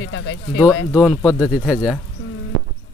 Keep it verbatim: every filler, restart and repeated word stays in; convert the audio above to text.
टाकायची. दोन दोन पद्धतीत ह्याच्या. हम्म.